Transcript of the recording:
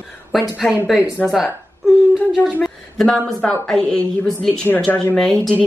Went to pay in Boots and I was like, don't judge me. The man was about 80. He was literally not judging me. He didn't